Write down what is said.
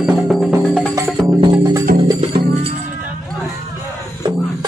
(no speech)